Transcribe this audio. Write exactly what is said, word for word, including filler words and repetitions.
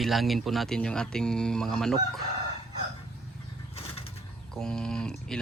Bilangin po natin yung ating mga manok. Kung ilan.